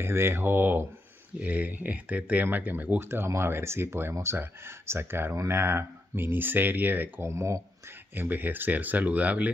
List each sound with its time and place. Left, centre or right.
0.0 s speech: right
7.2 s speech: right
8.1 s speech: right